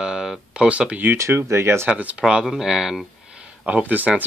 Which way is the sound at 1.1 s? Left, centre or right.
Right.